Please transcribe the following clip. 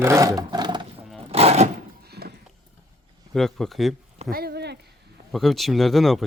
Nereye gidelim? Tamam. Bırak bakayım. Hadi bırak. Bakalım çimlerde ne yapacak?